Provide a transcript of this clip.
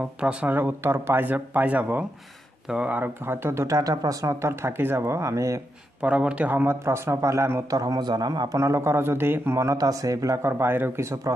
প্ৰশ্নৰ উত্তৰ পাই যাব। তো আৰু হয়তো দুটা এটা প্ৰশ্নৰ উত্তৰ থাকি যাব। আমি পৰৱৰ্তী সময়ত প্ৰশ্ন পালে আমি উত্তৰসমূহ জনাম। আপোনালোকৰো যদি মনত আছে এইবিলাকৰ বাহিৰেও কিছু।